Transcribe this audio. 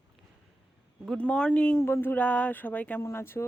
Good morning বন্ধুরা, সবাই কেমন আছো?